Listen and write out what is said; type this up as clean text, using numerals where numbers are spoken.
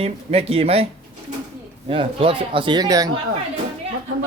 เมกี่ไหม เนี่ยตัวเอาสีแดง มัน